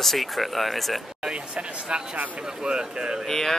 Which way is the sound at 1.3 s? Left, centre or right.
Right.